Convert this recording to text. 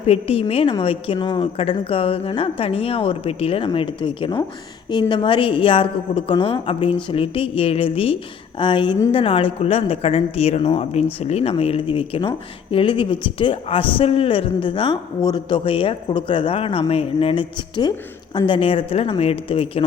பெட்டியுமே நம்ம வைக்கணும். கடனுக்காகனா தனியாக ஒரு பெட்டியில் நம்ம எடுத்து வைக்கணும். இந்த மாதிரி யாருக்கு கொடுக்கணும் அப்படின்னு சொல்லிட்டு எழுதி இந்த நாளைக்குள்ளே அந்த கடன் தீரணும் அப்படின்னு சொல்லி நம்ம எழுதி வைக்கணும். எழுதி வச்சுட்டு அசல்ல இருந்து தான் ஒரு தொகையை கொடுக்குறதா நம்ம நினச்சிட்டு அந்த நேரத்தில் நம்ம எடுத்து வைக்கணும்.